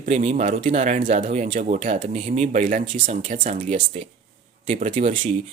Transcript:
प्रेमी मारुती नारायण जाधव यांच्या गोठ्यात नेहमी बैलांची संख्या चांगली असते. ते प्रतिवर्षी.